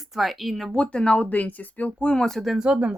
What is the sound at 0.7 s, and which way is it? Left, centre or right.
Speech, left.